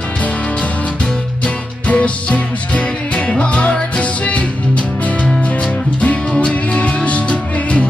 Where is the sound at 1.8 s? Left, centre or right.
Left.